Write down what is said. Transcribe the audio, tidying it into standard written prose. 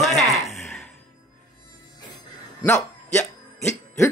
No. Yeah.